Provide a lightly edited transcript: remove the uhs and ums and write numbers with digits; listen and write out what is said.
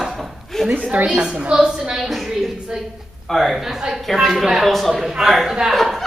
At least three times a minute. Close to 90 degrees. Like All right. Careful you Like half don't pull something. Like half the back.